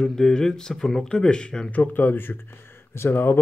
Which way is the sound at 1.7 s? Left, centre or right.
Left.